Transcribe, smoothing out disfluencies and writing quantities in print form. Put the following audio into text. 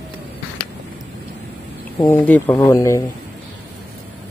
Ini pohon ini.